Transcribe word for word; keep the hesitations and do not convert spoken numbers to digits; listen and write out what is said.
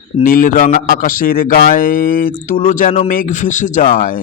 নীল রঙ আকাশের গায়ে তুলো যেন মেঘ ভেসে যায়।